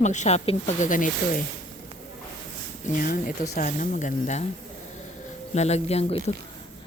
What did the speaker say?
Mag-shopping pag ganito eh. Yan, ito sana maganda. Lalagyan ko ito.